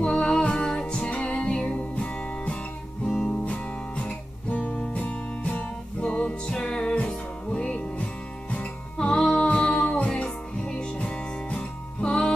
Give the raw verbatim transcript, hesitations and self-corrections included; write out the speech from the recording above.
Watching you. Vultures are waiting, always patient.